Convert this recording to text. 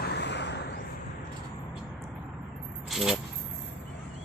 นี่ครับ